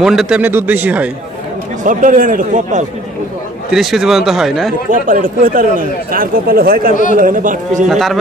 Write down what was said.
মন্ডের তো এমনি দুধ বেশি হয়, সবটারই হয় না, এটা কপাল। 30 কেজি পর্যন্ত হয় না? কপাল, এটা কইতে পারবে না কার কপালে হয় কার কপালে হয় না, বাট পিছিয়ে। না, তার।